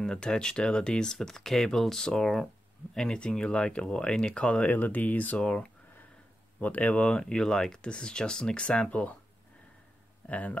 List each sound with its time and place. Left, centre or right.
0.0 s speech: centre
4.6 s speech: left
5.4 s speech: centre
6.6 s speech: left
7.0 s speech: centre
10.2 s speech: left